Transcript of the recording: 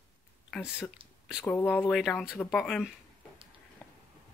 And scroll all the way down to the bottom.